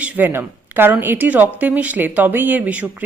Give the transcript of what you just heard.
Venom, কারণ এটি রক্তে মিশলে তবেই এর বিষক্রিয়া।